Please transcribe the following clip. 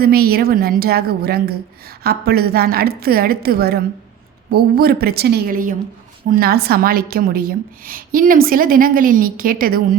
இரவு நன்றாக உறங்கு. அப்பொழுதுதான் அடுத்து அடுத்து வரும் ஒவ்வொரு பிரச்சனைகளையும் உன்னால் சமாளிக்க முடியும். இன்னும் சில தினங்களில் நீ கேட்டது.